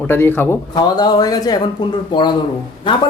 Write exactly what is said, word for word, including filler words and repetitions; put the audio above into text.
ওটা দিয়ে খাবো। খাওয়া দাওয়া হয়ে গেছে, এখন পুন্টুর পড়া ধরবো। না।